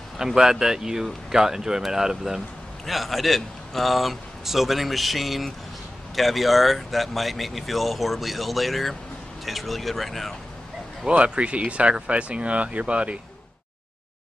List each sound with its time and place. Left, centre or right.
0.2 s speech: centre
2.9 s a man's voice: centre
11.1 s speech: right